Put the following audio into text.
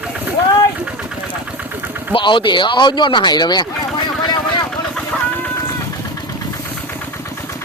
บ่เอาติเอาโยนมาให้แล้วแม่